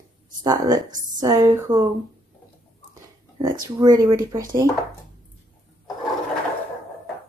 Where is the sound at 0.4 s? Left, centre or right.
Centre.